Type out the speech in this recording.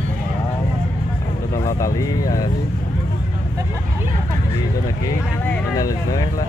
A Dona Laudali, e Dona Kate, Dona Elisângela.